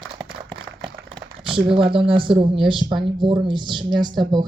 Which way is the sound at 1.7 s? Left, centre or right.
Right.